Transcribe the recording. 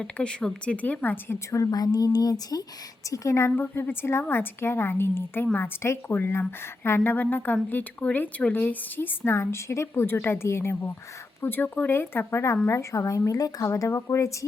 টাটকা সবজি দিয়ে মাছের ঝোল বানিয়ে নিয়েছি। চিকেন আনবো ভেবেছিলাম, আজকে আর আনিনি, তাই মাছটাই করলাম। রান্নাবান্না কমপ্লিট করে চলে এসেছি, স্নান সেরে পুজোটা দিয়ে নেব। পুজো করে তারপর আমরা সবাই মিলে খাওয়া দাওয়া করেছি।